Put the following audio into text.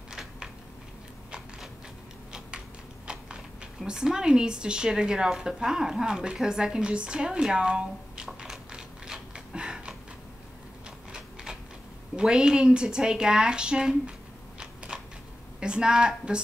Well, somebody needs to shit or get off the pot, huh? Because I can just tell y'all, waiting to take action is not the